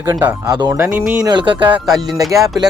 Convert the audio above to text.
അതുകൊണ്ട് തന്നെ ഈ മീനുകൾക്കൊക്കെ കല്ലിന്റെ ഗ്യാപ്പിലൊക്കെ.